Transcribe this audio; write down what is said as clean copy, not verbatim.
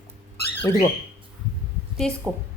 ఇదిగో తీసుకో.